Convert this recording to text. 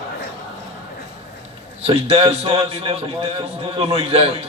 সিজদায়ে সাহু দিলে নমাজ সংশোধন অই যায়।